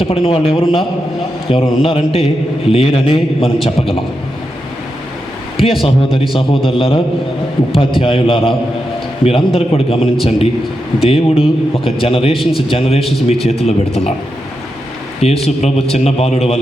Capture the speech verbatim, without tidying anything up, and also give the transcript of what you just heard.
ఇష్టపడిన వాళ్ళు ఎవరున్నారు? ఎవరు ఉన్నారంటే లేరనే మనం చెప్పగలం. ప్రియ సహోదరి సహోదరులారా, ఉపాధ్యాయులారా, మీరందరూ కూడా గమనించండి. దేవుడు ఒక జనరేషన్స్ జనరేషన్స్ మీ చేతుల్లో పెడుతున్నాడు. యేసు ప్రభు చిన్న బాలుడు వలె.